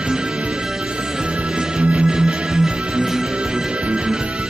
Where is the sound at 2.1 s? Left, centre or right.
Centre.